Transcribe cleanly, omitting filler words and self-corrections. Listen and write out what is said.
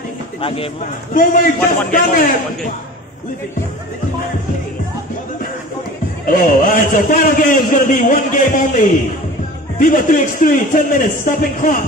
Ba game. Former just done it. One game. Hello. All right, so final game is going to be one game only. FIBA 3x3, 10 minutes, stopping clock.